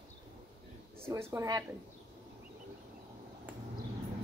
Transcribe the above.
See what's going to happen.